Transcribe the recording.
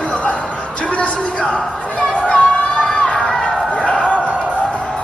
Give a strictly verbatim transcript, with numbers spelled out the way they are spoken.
준비됐습니까? 야!